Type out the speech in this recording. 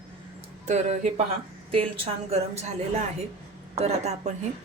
तर हे पहा, तेल छान गरम झालेलं आहे. तर आता आपण हे